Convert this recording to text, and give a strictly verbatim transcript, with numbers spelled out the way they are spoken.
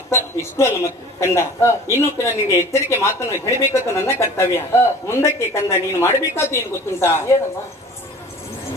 ಇಷ್ಟು ಅಲ್ಲ ಮತ್ತೆ ಕಂದ, ಇನ್ನು ಕೂಡ ನಿನಗೆ ಎಚ್ಚರಿಕೆ ಮಾತನ್ನು ಹೇಳಬೇಕಾದ್ದು ನನ್ನ ಕರ್ತವ್ಯ. ಮುಂದಕ್ಕೆ ಕಂದ ನೀನು ಮಾಡಬೇಕಾದ್ದು ಏನು ಗೊತ್ತುಂಟಾ? ಏನಮ್ಮ?